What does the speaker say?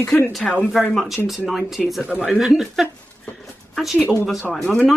You couldn't tell, I'm very much into 90s at the moment. Actually all the time. I'm a